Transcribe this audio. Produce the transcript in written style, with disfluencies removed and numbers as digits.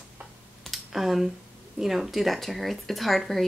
you know, do that to her. It's hard for her.